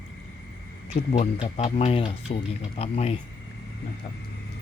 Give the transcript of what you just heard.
ชุดบนกับปรับไม่ล่ะสูตรนี้ก็ปรับไม่ นะครับ